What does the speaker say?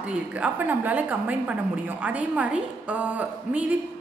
3 இருக்குது. அப்போ நம்மளால் கம்பைன் பண்ண முடியும். அதே மாதிரி மீதி.